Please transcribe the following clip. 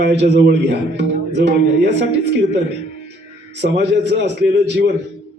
पायाच्या जवळ घ्या, जवळ घ्या. यासाठीच कीर्तन आहे. समाजाचं असलेलं जीवन.